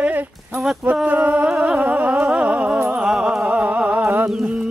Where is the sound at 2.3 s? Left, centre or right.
Right.